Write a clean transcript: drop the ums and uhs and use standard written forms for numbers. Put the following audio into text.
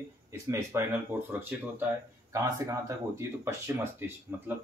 इसमें spinal cord सुरक्षित होता है। कहाँ से कहाँ तक होती है? तो पश्चिम मस्तिष्क, मतलब।